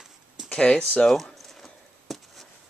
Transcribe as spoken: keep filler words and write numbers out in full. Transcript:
Okay, so.